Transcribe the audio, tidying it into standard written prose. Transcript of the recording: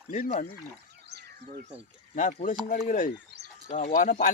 नीट मार, नीट मार. नाही, पुढे शिंगाडी गेलंय वाहन पाणी.